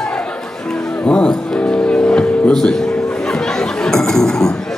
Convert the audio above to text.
Ah, grüß dich.